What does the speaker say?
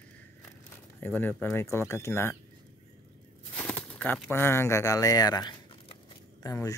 Agora meu pai vai colocar aqui na capanga, galera. Tamo junto.